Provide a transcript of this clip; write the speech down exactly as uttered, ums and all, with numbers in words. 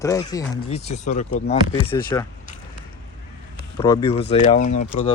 Третій, двісті сорок одна тисяча пробігу заявленого продавця.